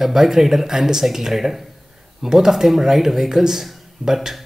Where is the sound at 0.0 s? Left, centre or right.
Centre.